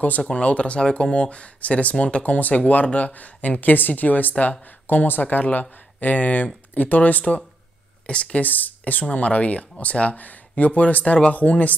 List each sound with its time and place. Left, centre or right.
0.4 s speech: left
4.8 s speech: left
8.1 s speech: left
8.4 s speech: left
9.1 s speech: left